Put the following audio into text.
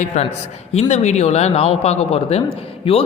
Friends, இந்த வீடியோவில் நாம் பார்க்க போகிறது யோகி.